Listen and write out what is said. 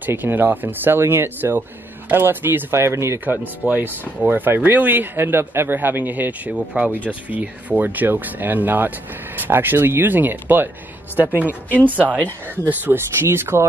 Taking it off and selling it. So I left these if I ever need to cut and splice, or if I really end up ever having a hitch, it will probably just be for jokes and not actually using it. But stepping inside the Swiss cheese car.